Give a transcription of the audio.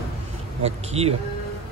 Aqui, ó.